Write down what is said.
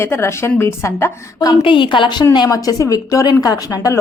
అయితే Russian beads అంట. ఇంకా ఈ కలెక్షన్ నేమ్ వచ్చేసి విక్టోరియన్ కలెక్షన్ అంట.